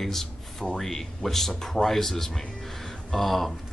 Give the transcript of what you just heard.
Free, which surprises me.